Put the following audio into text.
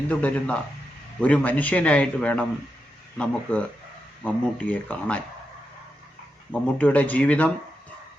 പിന്തുടരുന്ന ഒരു മനുഷ്യനായിട്ട് വേണം നമുക്ക് മമ്മൂട്ടിയെ കാണാൻ. മമ്മൂട്ടിയുടെ ജീവിതം.